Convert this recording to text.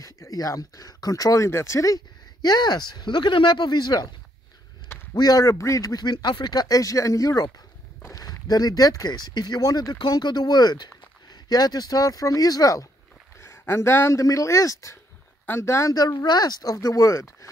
Yeah, controlling that city? Yes, look at the map of Israel. We are a bridge between Africa, Asia, and Europe. Then in that case, if you wanted to conquer the world, you had to start from Israel, and then the Middle East, and then the rest of the world.